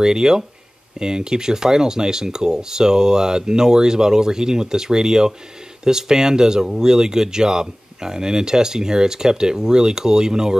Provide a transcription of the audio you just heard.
Radio and keeps your finals nice and cool. So no worries about overheating with this radio. This fan does a really good job, and in testing here, it's kept it really cool even over